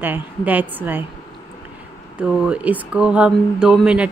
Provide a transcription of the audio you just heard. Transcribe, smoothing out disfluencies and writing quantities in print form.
है, that's why. तो इसको हम 2 मिनट।